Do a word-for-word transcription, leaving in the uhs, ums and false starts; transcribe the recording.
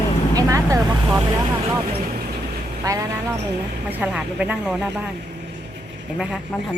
ไอ้ม้าเติมมาขอไปแล้วค่ะรอบนึง ไปแล้วนะรอบนึงนะมันฉลาดมันไปนั่งรอหน้าบ้าน เห็นไหมคะ มันหัน